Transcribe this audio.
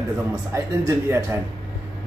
Da zan masa, ai dan jam'iyyata ne.